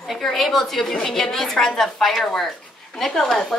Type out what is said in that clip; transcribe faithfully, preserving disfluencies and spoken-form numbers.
If you're able to, if you can give these friends a firework. Nicholas, let's